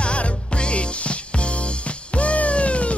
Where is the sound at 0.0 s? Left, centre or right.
Left.